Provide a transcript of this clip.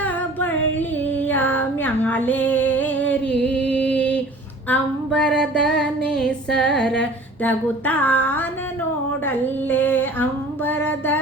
ಬಳ್ಳಿಯ ಮ್ಯಾಲೇರಿ ಅಂಬರದ ನೇಸರ ತಗುತಾನ ನೋಡಲ್ಲೇ ಅಂಬರದ.